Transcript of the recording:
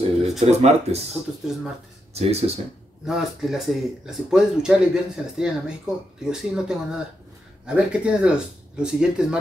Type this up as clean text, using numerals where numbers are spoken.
Tres martes. Los otros tres martes. Sí. No, es que ¿puedes luchar el viernes en la Estrella en la México? Digo, sí, no tengo nada. A ver, ¿qué tienes de los siguientes martes?